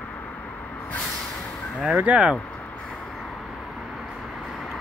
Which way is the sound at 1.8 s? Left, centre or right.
Right.